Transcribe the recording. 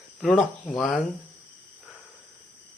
Bruno, 1.